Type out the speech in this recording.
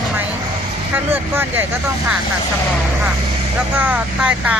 ไหม ถ้าเลือดก้อนใหญ่ก็ต้องผ่าตัดสมองค่ะ แล้วก็ใต้ตา